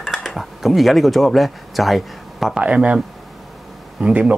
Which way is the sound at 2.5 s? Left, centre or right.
Centre.